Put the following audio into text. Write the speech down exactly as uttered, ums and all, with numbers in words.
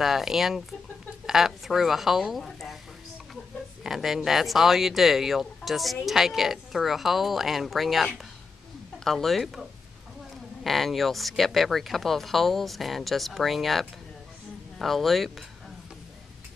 The end up through a hole, and then that's all you do. You'll just take it through a hole and bring up a loop, and you'll skip every couple of holes and just bring up a loop.